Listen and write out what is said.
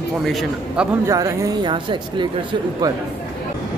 Information. अब हम जा रहे हैं यहाँ से एक्सकेलेटर से ऊपर।